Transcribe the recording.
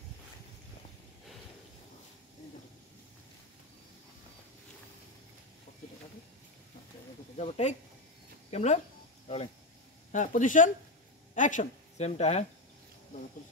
যাবো, take camera rolling. হ্যাঁ, position, action. সেমটা। হ্যাঁ।